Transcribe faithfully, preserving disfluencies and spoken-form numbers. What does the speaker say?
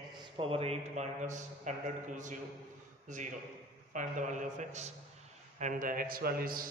X power eight minus hundred gives you zero. Find the value of x, and the x value is.